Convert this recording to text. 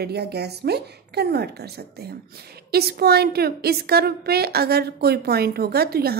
या गैस में कन्वर्ट कर सकते हैं। इस कर्व पे अगर कोई पॉइंट होगा तो यहाँ।